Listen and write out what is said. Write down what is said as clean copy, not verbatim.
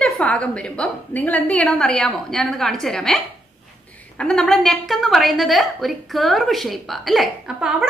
ഭാഗം വരുമ്പം നിങ്ങൾ എന്ത് ചെയ്യണമെന്ന് അറിയാമോ? ഞാനൊന്ന് കാണിച്ചു തരാമേ. കാരണം നമ്മുടെ നെക്ക് എന്ന് പറയുന്നത് ഒരു കേർവ് ഷേപ്പാ അല്ലേ? അപ്പൊ അവിടെ